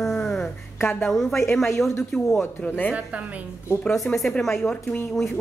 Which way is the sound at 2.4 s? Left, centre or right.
Left.